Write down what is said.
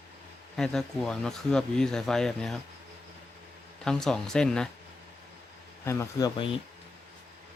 ให้ตะกั่วมาเคลือบอยู่ที่สายไฟแบบนี้ครับ ทั้งสองเส้นนะ ให้มาเคลือบไว้อย่างนี้